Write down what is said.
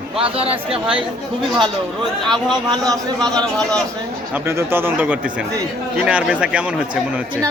বাজার আজকে ভাই খুবই ভালো, রোজ আবহাওয়া ভালো আছে, বাজারও ভালো আছে। আপনি তো তদন্ত করতেছেন, কিনা আর বেচা কেমন হচ্ছে মনে হচ্ছে? কিনা।